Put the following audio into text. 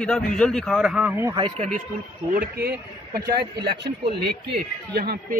सीधा विजुअल दिखा रहा हूँ high secondary school खोड़ के पंचायत इलेक्शन को लेके यहाँ पे।